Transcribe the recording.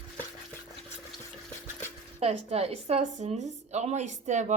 Arkadaşlar isterseniz ama isteğe bağlı.